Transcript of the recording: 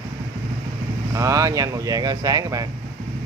Đó, nhanh màu vàng ra sáng các bạn.